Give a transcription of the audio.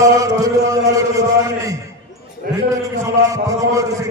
900 అడుగుల దూరాన్ని 2 నిమిషముల 13.